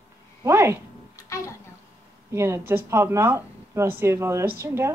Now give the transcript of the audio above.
Why? I don't know. You gonna just pop them out? You want to see if all the rest turned out?